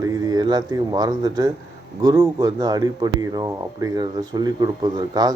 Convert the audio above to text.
இது எல்லாத்தையும் மறந்துட்டு குருவுக்கு வந்து அடிபணியணும் அப்படிங்கிறத சொல்லி கொடுப்பதற்காக.